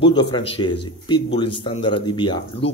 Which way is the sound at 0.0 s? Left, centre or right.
Centre.